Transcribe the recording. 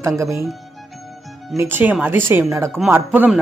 தங்கமே. நிச்சயம் அதிசயம் நடக்கும், அற்புதம்.